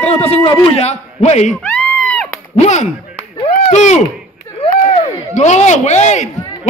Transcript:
Te hacen una bulla. Wait. One, two. No, wait.